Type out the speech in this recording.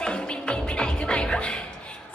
บินบินไปไหนก็ไม่รู้